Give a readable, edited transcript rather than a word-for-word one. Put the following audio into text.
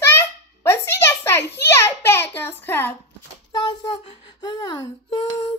我是个闪现 Bad Girls Club。